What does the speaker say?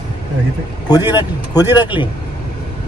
खुद ही रख ली।